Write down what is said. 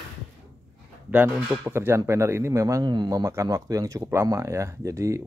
Dan untuk pekerjaan fender ini memang memakan waktu yang cukup lama ya. Jadi